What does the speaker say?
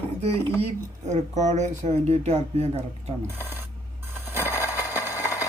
ഇത് ഈ record 78 RPM കറക്റ്റാണ്.